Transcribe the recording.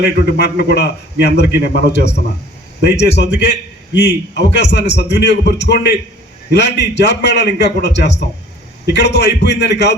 అనేటువంటి మాటను కూడా మీ అందరికీ నేను మనవి చేస్తున్నా. దయచేసి అందుకే ఈ అవకాశాన్ని సద్వినియోగపరచుకోండి. ఇలాంటి జాబ్ మేళాలు ఇంకా కూడా చేస్తాం. ఇక్కడతో అయిపోయిందని కాదు.